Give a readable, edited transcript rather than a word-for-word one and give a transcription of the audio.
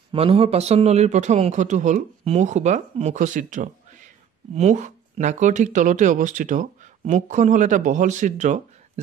মানুহৰ পাচন নলীৰ প্ৰথম অংশটো হ'ল মুখ বা মুখছিদ্ৰ। মুখ নাকৰ ঠিক তলতে অৱস্থিত। মুখখন হ'ল এটা বহল ছিদ্ৰ।